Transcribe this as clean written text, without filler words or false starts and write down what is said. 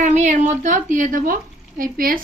আমি এর মধ্যে দিয়ে দেবো এই পেস্ট।